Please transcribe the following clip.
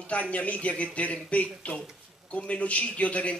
Montagna mitica che de rimpetto, come nocidio.